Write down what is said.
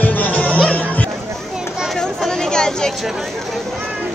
Olur mu? Bakalım sana ne gelecek.